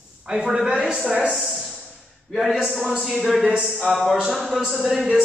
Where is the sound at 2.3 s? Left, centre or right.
Centre.